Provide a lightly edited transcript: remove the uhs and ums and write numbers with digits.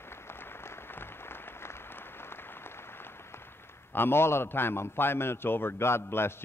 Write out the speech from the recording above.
I'm all out of time. I'm 5 minutes over. God bless